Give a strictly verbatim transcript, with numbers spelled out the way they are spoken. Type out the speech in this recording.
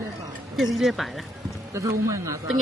ပစ္စည်းလေးပါလား။ တစုံမဲ့ငါစား။